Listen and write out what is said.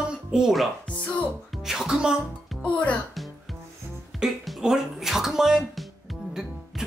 オーラ。そう。 100万オーラ。え、あれ100万円でちょっ